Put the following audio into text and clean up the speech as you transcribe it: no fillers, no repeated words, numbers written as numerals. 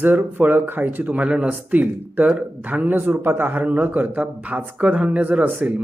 जर फळं खायची तुम्हाला नसतील तर धान्य स्वरूपात आहार न करता भाजकं धान्य जर असेल.